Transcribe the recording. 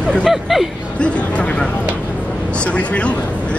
Good luck. Thank you. Tell me about it. 73 and over.